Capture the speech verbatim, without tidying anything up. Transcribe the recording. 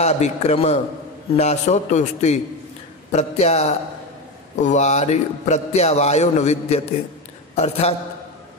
વિક્રમ નાશોતોસ્તિ પ્રત્યાવારી પ્રત્યાવાયો ન વિદ્યતે. અર્થાત.